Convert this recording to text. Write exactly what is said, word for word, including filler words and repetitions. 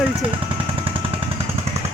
চলছে।